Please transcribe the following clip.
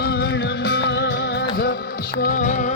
माझा श्वास.